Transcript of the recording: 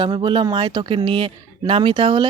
আমি বললাম আয় তোকে নিয়ে নামি তাহলে।